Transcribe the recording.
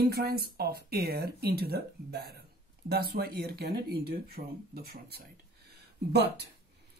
Entrance of air into the barrel. That's why air cannot enter from the front side. But